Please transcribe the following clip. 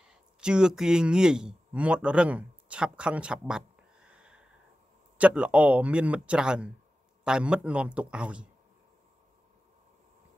ជឿគេងាយ មាត់រឹង ឆាប់ខឹងឆាប់បាត់ ចិត្តល្អមានមិត្តច្រើន តែមិត្តនាំទុក្ខឲ្យ។